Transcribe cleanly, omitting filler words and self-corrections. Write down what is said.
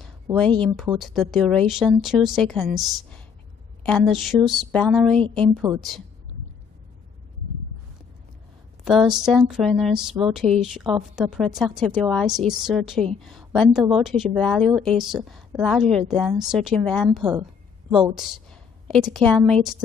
We input the duration 2 seconds and choose binary input. The synchronous voltage of the protective device is 30. When the voltage value is larger than 30 volts, it can meet.